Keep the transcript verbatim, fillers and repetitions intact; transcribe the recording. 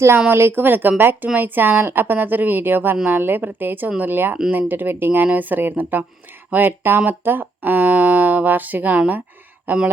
അസ്സലാമു അലൈക്കും, welcome back to my channel. അപ്പോൾ ഇന്നത്തെ ഒരു വീഡിയോ പറഞ്ഞാൽ പ്രത്യേകിച്ച് ഒന്നുമില്ല. ഇന്ന് എന്റെ ഒരു വെഡ്ഡിങ് ആനിവേഴ്സറി ആയിരുന്നു കേട്ടോ. അപ്പോൾ എട്ടാമത്തെ വാർഷികമാണ്. നമ്മൾ.